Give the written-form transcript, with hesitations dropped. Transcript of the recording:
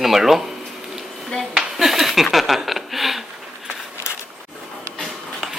말로? 네.